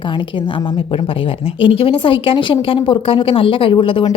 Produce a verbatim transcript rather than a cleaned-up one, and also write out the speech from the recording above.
കാണിക്കുമെന്ന് അമ്മാമ്മ എപ്പോഴും പറയുമായിരുന്നേ. എനിക്ക് പിന്നെ സഹിക്കാനും ക്ഷമിക്കാനും പൊറുക്കാനും ഒക്കെ നല്ല കഴിവുള്ളത് കൊണ്ട്.